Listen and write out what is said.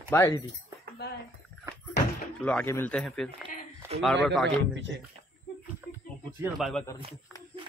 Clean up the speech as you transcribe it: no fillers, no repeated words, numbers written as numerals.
Bye दीदी। Bye. चलो आगे मिलते हैं फिर, बार बार तो आगे ही मिलते हैं। पूछिए ना, बाय बाय कर रही।